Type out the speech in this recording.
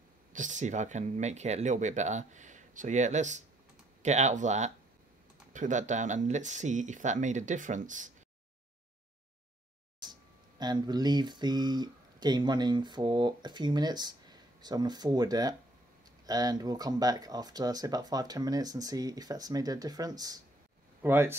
just to see if I can make it a little bit better. So yeah, let's get out of that, put that down, and let's see if that made a difference. And we'll leave the game running for a few minutes. So I'm going to forward it, and we'll come back after, say, about 5-10 minutes and see if that's made a difference. Right,